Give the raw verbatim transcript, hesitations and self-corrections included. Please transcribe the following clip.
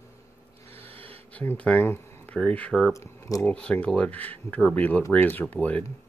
Same thing, very sharp little single edge derby razor blade.